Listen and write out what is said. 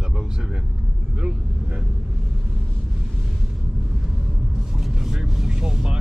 Dá pra você ver. Entendeu? É. Também com o sol baixo.